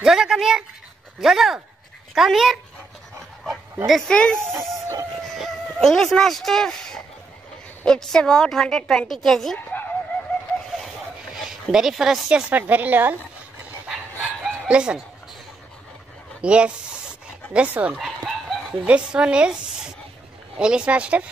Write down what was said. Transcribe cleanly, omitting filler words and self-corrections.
Jojo, come here. Jojo, come here. This is English Mastiff. It's about 120 kg. Very ferocious but very loyal. Listen. Yes, this one. This one is English Mastiff.